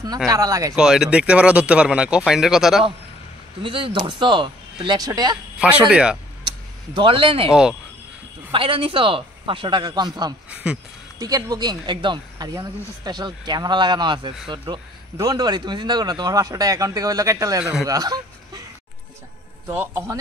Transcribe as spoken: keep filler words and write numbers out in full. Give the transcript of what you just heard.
না চারা লাগাইছে। ক এটা দেখতে পারবা ধরতে পারবে না, ক ফাইন্ডের কথাটা। তুমি যদি ধরছো তাহলে একশো টাকা, পাঁচশো টাকা ধরলে নে, ও পাইরা নিছো পাঁচশো টাকা confirm, ticket booking একদম। আর এখানে কিন্তু স্পেশাল ক্যামেরা লাগানো আছে, তো don't worry, তুমি চিন্তা করো না, তোমার পাঁচশো টাকা অ্যাকাউন্ট থেকে হইলে কাটতে লাগে যাবো। আচ্ছা, তো ওখানে।